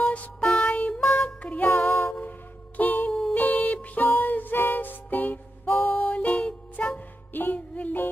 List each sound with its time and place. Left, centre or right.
0.4 s music: centre
1.7 s music: left
3.1 s music: centre
3.3 s music: left
7.3 s music: left